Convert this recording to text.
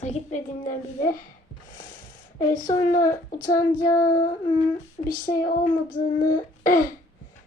Gitmediğimden bile. Sonra utanacağım bir şey olmadığını.